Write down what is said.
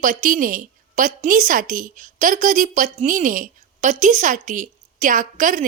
पतीने पत्नीसाठी तर कधी पत्नीने पतीसाठी त्याग करणे.